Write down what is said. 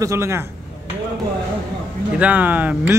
சொல்லுங்க. இதான் மில்.